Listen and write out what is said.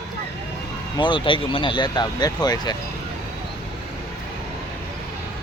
મોડું થઈ ગયું મને લેતા, બેઠો હોય છે.